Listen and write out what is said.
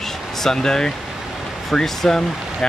Sunday, freeze them.